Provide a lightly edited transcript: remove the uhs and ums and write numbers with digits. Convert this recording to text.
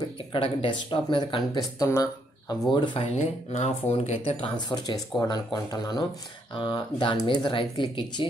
ఇక్కడ డెస్క్టాప్ మీద కనిపిస్తున్న ఆ వర్డ్ ఫైల్ని నా ఫోన్కి అయితే ట్రాన్స్ఫర్ చేసుకోవాలనుకుంటున్నాను. దాని మీద రైట్ క్లిక్ ఇచ్చి.